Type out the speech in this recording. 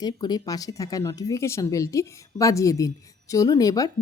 করে পাশে থাকা নোটিফিকেশন বেলটি বাজিয়ে দিন। চলুন এবার।